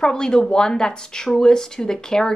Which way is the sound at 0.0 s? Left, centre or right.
Left.